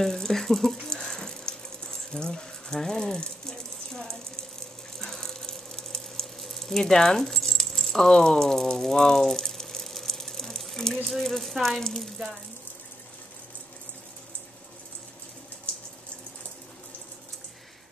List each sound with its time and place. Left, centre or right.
0.0 s water: centre
2.1 s a sound: centre
6.4 s keys jangling: centre
8.6 s water: centre
10.6 s a sound: centre
11.1 s speech: centre